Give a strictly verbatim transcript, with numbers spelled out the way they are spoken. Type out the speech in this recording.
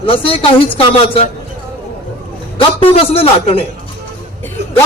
नसे काहीच कामाचा. गप्प बसले लाटणे.